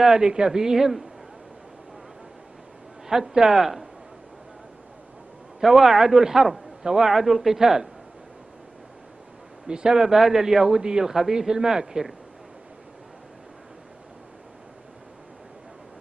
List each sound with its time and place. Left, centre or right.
0.0 s a man's voice: centre
3.1 s a man's voice: centre
5.6 s a man's voice: centre
9.7 s speech: right
9.9 s a man's voice: centre